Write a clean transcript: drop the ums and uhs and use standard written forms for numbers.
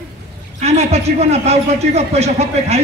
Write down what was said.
आमापट्टिको न बाउपट्टिको पैसा सबै खाइ।